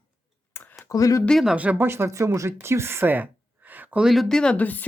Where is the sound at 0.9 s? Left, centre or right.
Left.